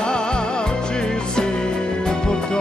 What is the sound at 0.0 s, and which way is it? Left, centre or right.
Music, left.